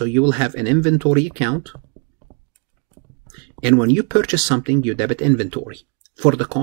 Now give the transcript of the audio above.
So you will have an inventory account, and when you purchase something, you debit inventory. For the